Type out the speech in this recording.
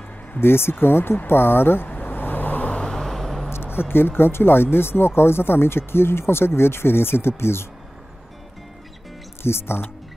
Desse canto para aquele canto de lá. E nesse local exatamente aqui a gente consegue ver a diferença entre o piso que está.